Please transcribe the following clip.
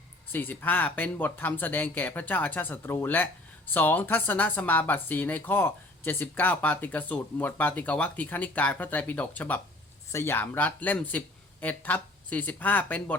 45 เป็นบทธรรมแสดงแก่พระเจ้าอาชาติศัตรูและ 2 ทัศนสมาบัติ4ในข้อ 79 ปาติกสูตร หมวดปาติกวรรคทีฆนิกายพระไตรปิฎกฉบับสยามรัฐเล่ม 11/45 เป็นบท